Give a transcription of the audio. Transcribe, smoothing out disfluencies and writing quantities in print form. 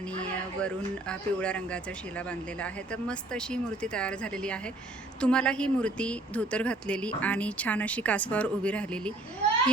आणि वरून पिवळ्या रंगाचा शेला बांधलेला आहे. तर मस्त अशी मूर्ती तयार झालेली आहे. तुम्हाला ही मूर्ती धोतर घातलेली आणि छान अशी कासवावर उभी राहिलेली ही.